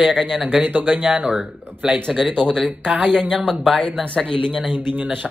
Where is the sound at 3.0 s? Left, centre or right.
Right.